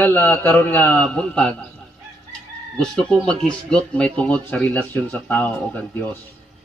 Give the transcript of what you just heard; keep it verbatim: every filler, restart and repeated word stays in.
Uh, karon nga buntag, gusto ko maghisgot may tungod sa relasyon sa tao ug ang Dios.